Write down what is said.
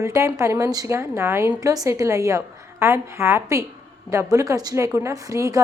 Full time పని మనిషిగా నా ఇంట్లో సెటిల్ అయ్యావు. I'm happy. డబ్బులు ఖర్చు లేకుండా ఫ్రీగా.